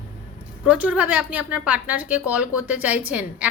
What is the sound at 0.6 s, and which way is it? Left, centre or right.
A woman's voice, centre.